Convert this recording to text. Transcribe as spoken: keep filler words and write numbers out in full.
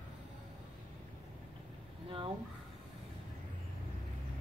Não.